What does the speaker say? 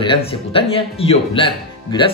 Tolerancia cutánea y ocular. Gracias.